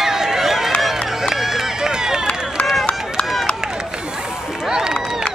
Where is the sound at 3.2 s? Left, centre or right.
Left.